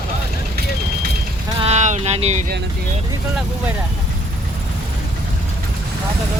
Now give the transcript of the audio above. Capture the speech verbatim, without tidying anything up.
હા, નાની એવી ટ્રેન હતી, અડધી કલાક ઉભા રહ્યા.